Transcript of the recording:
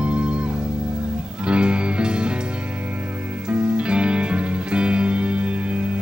(no speech)